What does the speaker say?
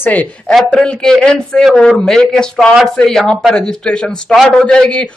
अप्रैल के एंड से और मई के स्टार्ट से यहां पर रजिस्ट्रेशन स्टार्ट हो जाएगी।